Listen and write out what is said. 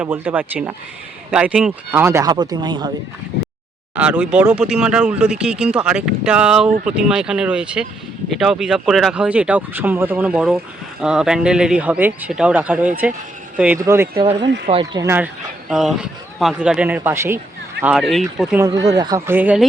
বলতে পারছি না। I think আমার দেখা প্রতিমাই হবে। আর ওই বড় প্রতিমাটার উল্টো দিকেই কিন্তু আরেকটাও প্রতিমা এখানে রয়েছে, এটাও প্রিজার্ভ করে রাখা হয়েছে। এটাও খুব সম্ভবত কোনো বড় প্যান্ডেলেরই হবে, সেটাও রাখা রয়েছে। তো এই দুটো দেখতে পারবেন টয় ট্রেন আর মার্কস গার্ডেনের পাশেই। আর এই প্রতিমা দুটো দেখা হয়ে গেলেই।